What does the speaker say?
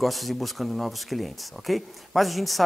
Negócios e buscando novos clientes, ok? Mas a gente sabe